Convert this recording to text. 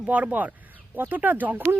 বর্বর, কতটা জঘন্য।